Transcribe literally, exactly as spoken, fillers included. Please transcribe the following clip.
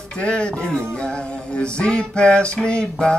Dead in the eye as he passed me by.